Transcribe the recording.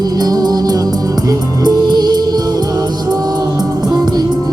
ഞാൻ. കിട്ടിയില്ലൊരാശ്വാസമെങ്ങും.